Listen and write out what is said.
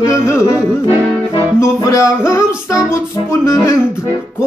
Nu vreau să aud spunând.